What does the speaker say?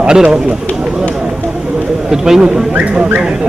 Audio రావట్లా, కొంచెం పైకి.